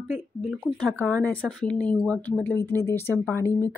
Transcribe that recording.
पे बिल्कुल थकान ऐसा फील नहीं हुआ कि मतलब इतनी देर से हम पानी में।